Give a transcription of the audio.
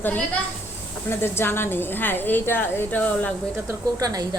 নেই, আপনাদের জানা নেই। হ্যাঁ, এটাও লাগবে, এটা তোর কৌটা নাই।